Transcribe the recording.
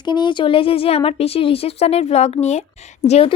নিয়ে চলে এসেছি আমার পিসির রিসেপশনের ব্লগ নিয়ে। যেহেতু।